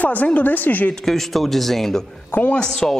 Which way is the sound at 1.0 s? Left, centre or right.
Centre.